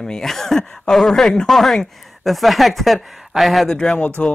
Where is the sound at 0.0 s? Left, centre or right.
Centre.